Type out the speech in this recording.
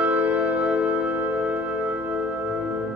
(no speech)